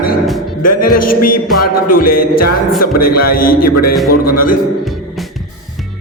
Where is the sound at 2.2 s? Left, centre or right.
Left.